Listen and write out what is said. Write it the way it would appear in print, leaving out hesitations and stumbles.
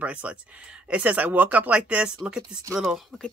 Bracelets. It says, I woke up like this. Look at this little, look at